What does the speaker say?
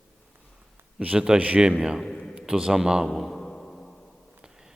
Że ta ziemia to za mało.